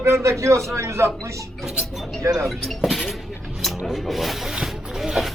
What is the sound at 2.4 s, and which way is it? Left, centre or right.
Speech, centre.